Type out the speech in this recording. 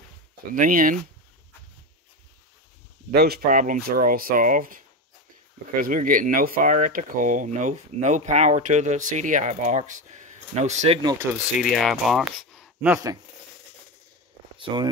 So then those problems are all solved because we're getting no fire at the coil, no power to the CDI box, no signal to the CDI box, nothing. So